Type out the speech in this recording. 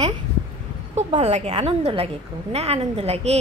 খুব ভালো লাগে, আনন্দ লাগে খুব, না আনন্দ লাগে।